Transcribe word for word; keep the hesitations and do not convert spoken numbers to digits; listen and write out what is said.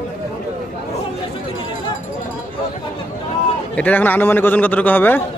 এটার এখন আনুমানিক ওজন কতটুকু হবে?